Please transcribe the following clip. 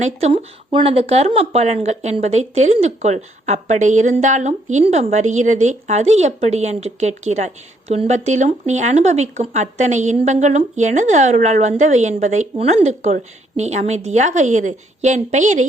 அனைத்தும் உனது கர்ம பலன்கள் என்பதை தெரிந்து கொள். அப்படி இருந்தாலும் இன்பம் வருகிறதே, அது எப்படி என்று கேட்கிறாய். துன்பத்திலும் நீ அனுபவிக்கும் அத்தனை இன்பங்களும் எனது அருளால் வந்தவை என்பதை உணர்ந்து கொள். நீ அமைதியாக இரு. என் பெயரை